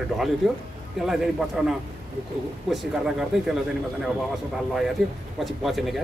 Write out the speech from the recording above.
ढल्यो त्यो, त्यसलाई चाहिँ बचाउन कोसिस गर्दा गर्दै त्यसलाई चाहिँ अब अस्पताल लगेको थियो, पछि बचेन क्या।